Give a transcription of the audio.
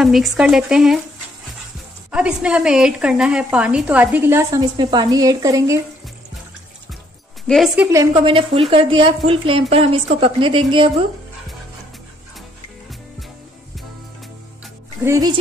हम मिक्स कर लेते हैं। अब इसमें हमें ऐड करना है पानी, तो आधी गिलास हम इसमें पानी ऐड करेंगे। गैस की फ्लेम को मैंने फुल कर दिया है। फुल फ्लेम पर हम इसको पकने देंगे। अब ग्रेवी।